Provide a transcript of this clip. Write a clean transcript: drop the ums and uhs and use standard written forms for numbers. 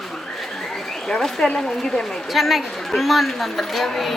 ವ್ಯವಸ್ಥೆ ಎಲ್ಲ ಹೆಂಗಿದೆ ಅಮ್ಮ ಈಗ? ಚೆನ್ನಾಗಿದೆ. ಅಮ್ಮ ದೇವಿ.